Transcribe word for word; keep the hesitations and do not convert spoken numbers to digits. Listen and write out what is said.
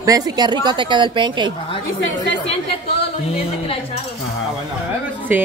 ¿Ves qué rico te quedó el pancake? Y se, se siente todos los ingredientes que le ha echado. Ajá. Sí.